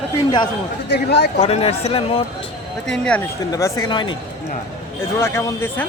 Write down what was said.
তিনটে আছে মোট। দেখি ভাই। কটা নিয়ে এসেছিলেন মোট? ওই তিনটে আনিস। তিনটা। বেচা কেনা হয়নি? না। এই জোড়া কেমন দিয়েছেন?